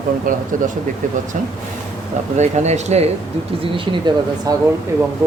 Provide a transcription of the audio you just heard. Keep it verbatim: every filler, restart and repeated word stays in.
করা হচ্ছে। দর্শক দেখতে পাচ্ছেন, তো আপনারা এখানে আসলে দুটি জিনিসই নিতে পারবেন, ছাগল এবং গরু।